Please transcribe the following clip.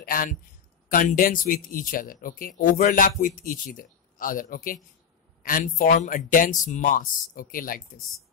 And condense with each other, okay, overlap with each other, okay, and form a dense mass, okay, like this.